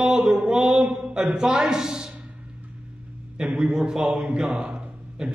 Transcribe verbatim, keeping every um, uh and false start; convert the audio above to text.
The wrong advice, and we weren't following God. And